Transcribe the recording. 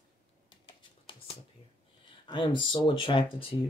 Put this up here. I am so attracted to you.